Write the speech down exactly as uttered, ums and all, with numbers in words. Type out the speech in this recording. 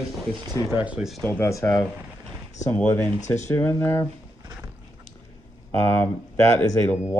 This tooth actually still does have some living tissue in there. Um, that is a